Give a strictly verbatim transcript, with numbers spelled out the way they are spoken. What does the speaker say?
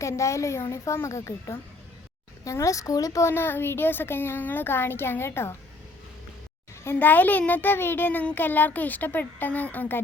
എന്തായാലും യൂണിഫോമൊക്കെ കിട്ടും. ഞങ്ങൾ സ്കൂളിൽ പോകുന്ന വീഡിയോസൊക്കെ ഞങ്ങൾ കാണിക്കാം കേട്ടോ. എന്തായാലും ഇന്നത്തെ വീഡിയോ നിങ്ങൾക്ക് എല്ലാവർക്കും ഇഷ്ടപ്പെട്ടെന്ന്.